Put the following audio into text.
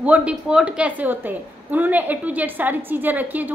वो डिपोर्ट कैसे होते हैं, उन्होंने A to Z सारी चीजें रखी है जो।